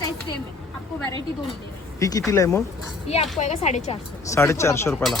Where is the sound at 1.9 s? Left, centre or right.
Centre.